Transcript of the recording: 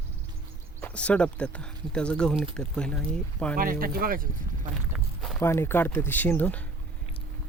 सडपतात आणि त्याचं गहू निघतात पहिलं आणि पाणी टाकी बघायची, पाण्याची टाकी. पाणी काढतात ते शिंदून.